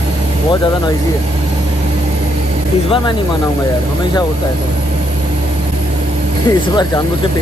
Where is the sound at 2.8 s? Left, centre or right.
Centre.